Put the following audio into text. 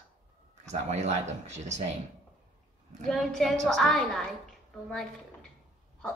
Is that why you like them? Because you're the same? Do you want to say what I like for my food? Hot.